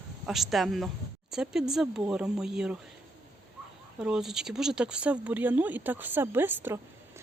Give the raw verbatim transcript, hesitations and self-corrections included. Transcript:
Аж темно. Це під забором мої розочки. Боже, так все в бур'яну і так все швидко.